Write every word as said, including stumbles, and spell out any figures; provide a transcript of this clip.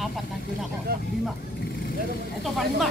Apat, nandun ako. Lima. Ito, panlima.